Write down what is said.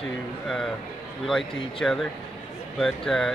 To relate to each other, but